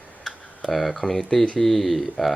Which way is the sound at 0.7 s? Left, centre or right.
Centre.